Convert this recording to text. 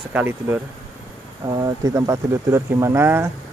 Sekali dulur. Di tempat dulur-dulur gimana?